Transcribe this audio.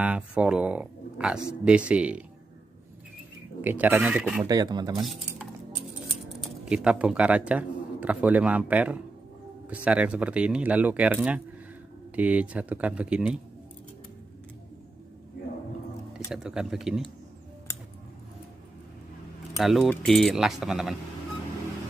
Volt DC. Oke, caranya cukup mudah ya teman-teman. Kita bongkar aja trafo 5 ampere besar yang seperti ini, lalu kernya disatukan begini, disatukan begini, lalu dilas teman-teman.